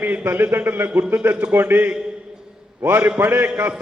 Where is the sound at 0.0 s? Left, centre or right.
Right.